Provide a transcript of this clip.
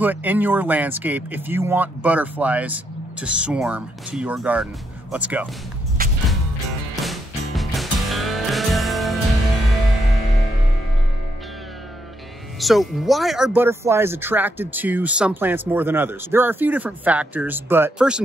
Put in your landscape if you want butterflies to swarm to your garden. Let's go. So why are butterflies attracted to some plants more than others? There are a few different factors, but first and